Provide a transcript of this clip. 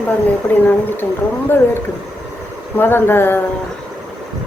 பாருங்கள் எப்படி நனைஞ்சிட்டேன், ரொம்ப வேர்க்குது. அந்த.